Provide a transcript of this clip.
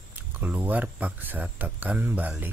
Keluar paksa tekan balik.